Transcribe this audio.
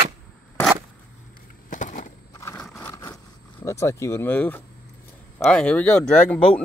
Looks like he would move. All right, here we go. Dragonboat